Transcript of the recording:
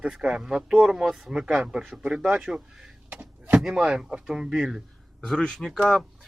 Натискаємо на тормоз, вмикаємо першу передачу, знімаємо автомобіль з ручника.